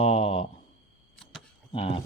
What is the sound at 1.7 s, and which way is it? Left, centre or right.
Speech, left.